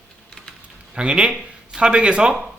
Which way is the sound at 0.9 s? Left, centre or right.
Centre.